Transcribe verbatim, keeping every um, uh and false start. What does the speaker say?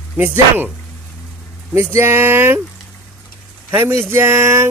Miss Jang. Miss Jang. Hai Miss Jang.